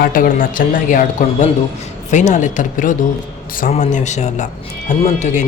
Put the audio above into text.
ಆಟಗಳನ್ನ ಚೆನ್ನಾಗಿ ಆಡ್ಕೊಂಡು ಬಂದು ಫೈನಾಲಿಗೆ ತಲುಪಿರೋದು ಸಾಮಾನ್ಯ ವಿಷಯ ಅಲ್ಲ. ಹನುಮಂತುಗೆ.